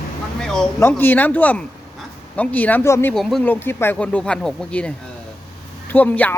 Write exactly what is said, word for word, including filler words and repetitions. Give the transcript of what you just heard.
มันไม่ออก น้องกีน้ำท่วม ฮะ น้องกีน้ำท่วมนี่ผมเพิ่งลงคลิปไปคนดูพันหกเมื่อกี้เนี่ย เออ ท่วมยาว